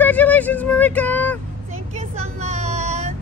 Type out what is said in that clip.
Congratulations, Marika! Thank you so much.